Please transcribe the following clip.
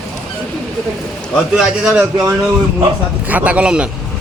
তুই আজ খাতা কলম নেন।